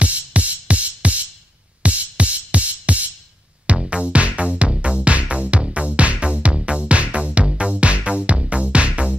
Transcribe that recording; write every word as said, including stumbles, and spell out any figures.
(no speech)